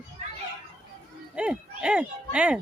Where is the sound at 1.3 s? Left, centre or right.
Centre.